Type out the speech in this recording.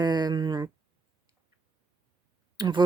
В